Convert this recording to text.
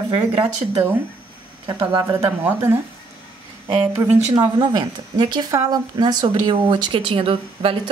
Ver gratidão, que é a palavra da moda, né? É por R$ 29,90. E aqui fala, né, sobre o etiquetinha do Vale.